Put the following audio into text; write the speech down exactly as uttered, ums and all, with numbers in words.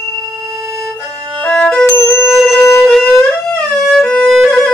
(no speech)